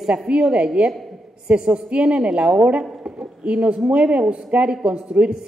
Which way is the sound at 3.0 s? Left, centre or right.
Right.